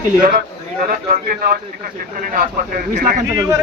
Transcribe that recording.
शरद गंभीर नावाच्या एका शेतकऱ्याने आत्महत्या 20 लाखांचं कर्ज.